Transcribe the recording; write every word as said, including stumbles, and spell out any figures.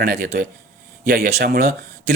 करण्यात येतोय. या यशामुळं तिला.